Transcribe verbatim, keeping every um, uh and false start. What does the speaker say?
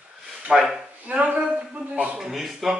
Vai. Non ho ancora dato il punto nessuno. Ottimista.